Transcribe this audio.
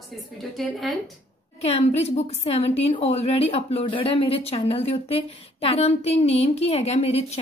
This video till end. Cambridge book 17 already uploaded ہے میرے channel دے اتے۔ ٹیلی گرام تے نیم کی ہیگا میرے؟